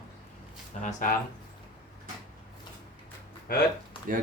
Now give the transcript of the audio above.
53เปิด เดี๋ยว